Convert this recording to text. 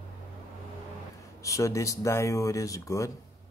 So this diode is good.